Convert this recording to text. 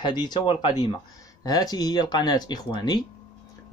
الحديثة والقديمة. هذه هي القناة إخواني.